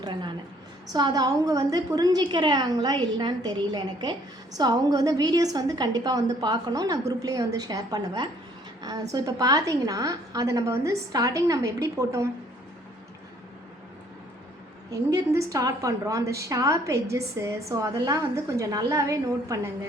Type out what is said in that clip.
நான். ஸோ அதை அவங்க வந்து புரிஞ்சிக்கிறாங்களா இல்லைன்னு தெரியல எனக்கு. ஸோ அவங்க வந்து வீடியோஸ் வந்து கண்டிப்பாக வந்து பார்க்கணும். நான் குரூப்லேயும் வந்து ஷேர் பண்ணுவேன். ஸோ இப்போ பார்த்தீங்கன்னா அதை நம்ம வந்து ஸ்டார்டிங் நம்ம எப்படி போட்டோம், எங்கேருந்து ஸ்டார்ட் பண்ணுறோம், அந்த sharp edges, so அதெல்லாம் வந்து கொஞ்சம் நல்லாவே நோட் பண்ணுங்கள்.